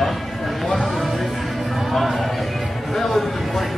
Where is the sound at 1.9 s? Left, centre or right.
Centre.